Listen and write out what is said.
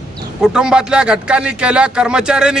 कुटुंबातल्या घटकांनी केल्या, कर्मचाऱ्यांनी.